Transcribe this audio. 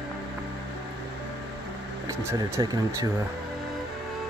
Consider taking them to a